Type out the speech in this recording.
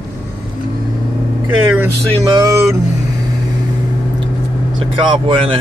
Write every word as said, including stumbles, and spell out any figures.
Okay, we're in C mode. It's a cop way and a